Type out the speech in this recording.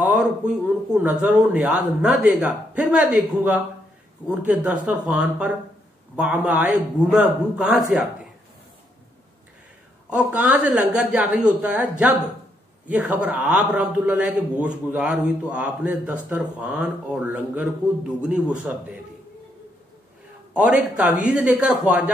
और कोई उनको नजर और न्याज न देगा। फिर मैं देखूंगा कि उनके दस्तरख्वान पर बामाए गुना गु कहां से आते हैं और कहां से लंगर जारी होता है। जब ये खबर आप रहमतुल्लाह अलैह के गोश गुजार हुई तो आपने दस्तरख्वान और लंगर को दुगनी वुसअत दे दी और एक तावीज़ लेकर ख्वाजा।